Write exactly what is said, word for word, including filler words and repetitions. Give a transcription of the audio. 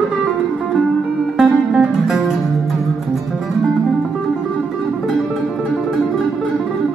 (no speech)